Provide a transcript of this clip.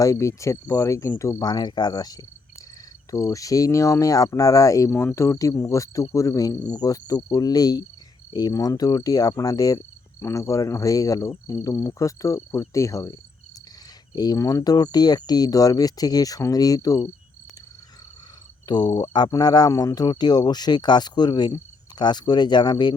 বিচ্ছেদ পরে কিন্তু বানের কাজ আসে। তো সেই নিয়মে আপনারা এই মন্ত্রটি মুখস্থ করবেন। মুখস্থ করলেই এই মন্ত্রটি আপনাদের মনে করেন হয়ে গেল, কিন্তু মুখস্থ করতেই হবে। এই মন্ত্রটি একটি দরবেশ থেকে সংগৃহীত। তো আপনারা মন্ত্রটি অবশ্যই কাজ করবেন, কাজ করে জানাবেন।